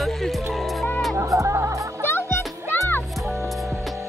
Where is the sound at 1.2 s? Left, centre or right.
Right.